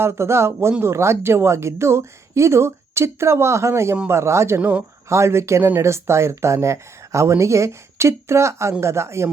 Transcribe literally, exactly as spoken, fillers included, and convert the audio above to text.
ಭಾರತದ ಒಂದು ರಾಜ್ಯವಾಗಿದ್ದು, ಇದು ಚಿತ್ರವಾಹನ ಎಂಬ ರಾಜನು ಆಳ್ವಿಕೆಯನ್ನು ನಡೆಸ್ತಾ ಇರ್ತಾನೆ. ಅವನಿಗೆ ಚಿತ್ರ ಅಂಗದ ಎಂಬ.